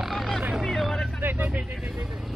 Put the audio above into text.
Dă-i, dă-i, dă-i, dă-i, dă-i.